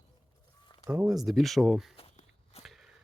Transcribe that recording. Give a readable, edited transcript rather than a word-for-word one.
Але здебільшого.